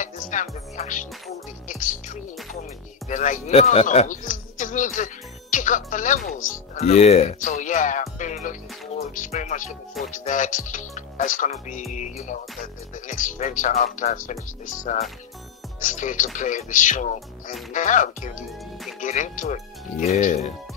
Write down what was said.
This time that we actually called it extreme comedy. They're like, no, we just need to kick up the levels. Yeah. So yeah, I'm very much looking forward to that. That's gonna be, you know, the next venture after I finish this theater play, this show. And yeah, we can get into it. Yeah.